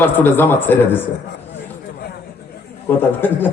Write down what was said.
চোটে জামাত ছেড়ে দিছে। কথা।